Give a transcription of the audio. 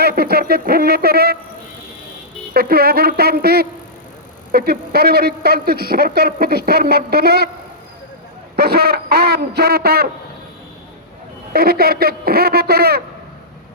বিচারকে ক্ষুণ্ণ করে একটি অগণতান্ত্রিক, একটি পারিবারিক তান্ত্রিক সরকার প্রতিষ্ঠার মাধ্যমে দেশের আম জনতার অধিকারকে খর্ব করে।